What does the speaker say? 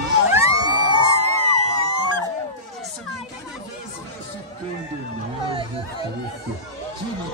Cada vez vai ficando mais difícil.